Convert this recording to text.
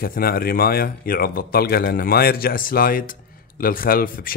أثناء الرماية يعض الطلقة لأنه ما يرجع ال slide للخلف.